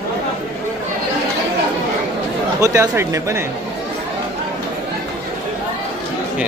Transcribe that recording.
हो, त्या साईडने पण आहे.